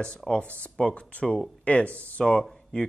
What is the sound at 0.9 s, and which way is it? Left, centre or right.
Speech, left.